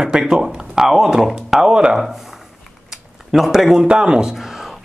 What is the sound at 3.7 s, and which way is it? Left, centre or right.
Speech, centre.